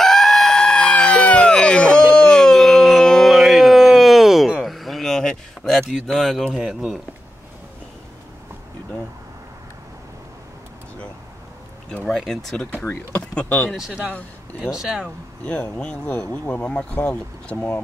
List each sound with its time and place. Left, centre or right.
0.0 s a sound: centre
5.9 s speech: centre
6.6 s speech: centre
12.0 s speech: centre
13.1 s speech: centre
13.7 s speech: centre
15.8 s speech: centre